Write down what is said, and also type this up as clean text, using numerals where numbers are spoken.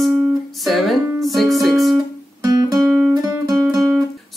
7 6 6.